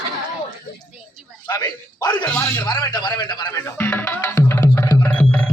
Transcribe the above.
சாமி வாருங்கள் வாருங்கள், வர வேண்டும் வர வேண்டும் வர வேண்டும்.